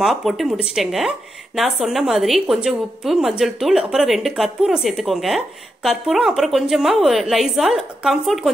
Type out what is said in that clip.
Mop போட்டு முடிச்சிட்டேங்க. நான் சொன்ன மாதிரி கொஞ்சம் உப்பு, மஞ்சள் தூள், அப்புறம் 2 கற்பூரம் சேர்த்துக்கோங்க. கற்பூரம் அப்புறம் கொஞ்சமாக லைசால், கம்ஃபர்ட்.